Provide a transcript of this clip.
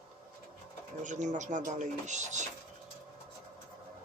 Że nie można dalej iść.